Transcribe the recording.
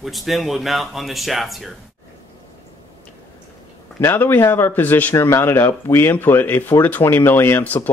which then will mount on the shaft here. Now that we have our positioner mounted up, we input a 4 to 20 milliamp supply.